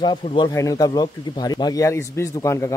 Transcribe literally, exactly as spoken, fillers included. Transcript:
Football final का blog, क्योंकि भारी बाकी यार इस बीच दुकान का काम।